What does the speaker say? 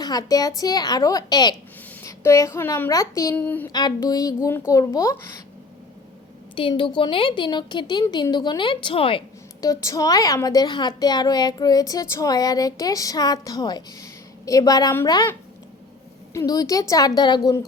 হাতে আছে আরও 1। তো এখন আমরা 3 আর 2 গুণ করব। 3 দুগুণে 3 অক্ষে 3, 3 দুগুণে 6। তো 6, আমাদের হাতে আরও 1 রয়েছে, 6 আর 1-এ 7 হয়। এবার আমরা 2কে 4 দ্বারা গুণ।